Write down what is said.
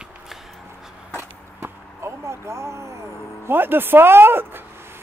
Oh my God. What the fuck?